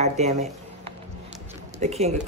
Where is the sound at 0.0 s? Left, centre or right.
Right.